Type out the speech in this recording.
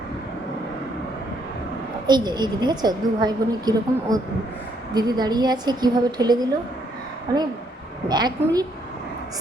এই যে দেখেছো দু ভাই বোনে কীরকম, ও দিদি দাঁড়িয়ে আছে, কীভাবে ঠেলে দিল, মানে এক মিনিট।